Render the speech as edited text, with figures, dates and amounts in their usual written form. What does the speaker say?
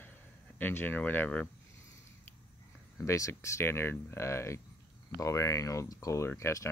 engine or whatever. Basic standard ball bearing, old Kohler cast